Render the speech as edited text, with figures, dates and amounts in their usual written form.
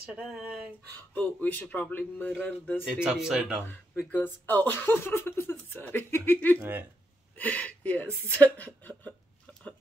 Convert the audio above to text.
Ta-da. Oh, we should probably mirror this video. It's Upside down. Because, oh, sorry. Yeah. Yes.